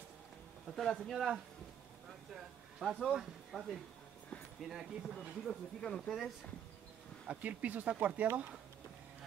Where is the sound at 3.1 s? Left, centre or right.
Centre.